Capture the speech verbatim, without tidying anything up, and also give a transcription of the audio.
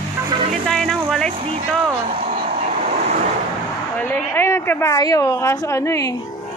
Bibili tayo ng walis dito. Walis. Ay, nagkabayo. Kaso ano eh.